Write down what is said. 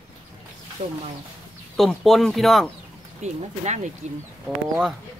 ต้มเอา ต้มป่นพี่น้อง ปิ้งมันสินานได้กิน โอ้